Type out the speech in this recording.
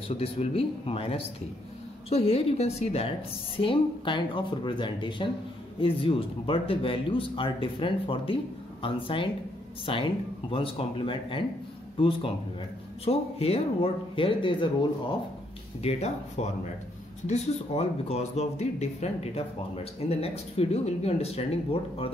So this will be -3. So here you can see that same kind of representation is used, but the values are different for the unsigned, signed, ones complement and two's complement. So here there is a role of data format. So this is all because of the different data formats. In the next video, we'll be understanding what are